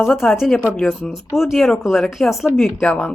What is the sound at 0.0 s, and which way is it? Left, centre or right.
A woman's voice, centre.